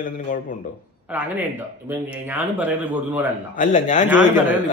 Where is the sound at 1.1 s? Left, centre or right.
Centre.